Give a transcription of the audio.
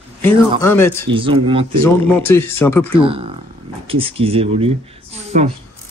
Et non, 1 mètre. Ils ont augmenté. Ils ont augmenté, c'est un peu plus haut. Ah, mais qu'est-ce qu'ils évoluent?